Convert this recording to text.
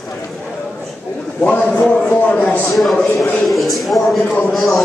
144-088, it's 4 nickel metal.